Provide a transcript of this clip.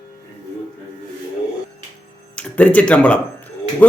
திருச்சிற்றம்பலம்.